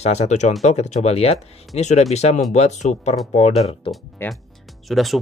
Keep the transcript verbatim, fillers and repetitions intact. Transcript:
Salah satu contoh kita coba lihat, ini sudah bisa membuat super folder tuh ya. Sudah.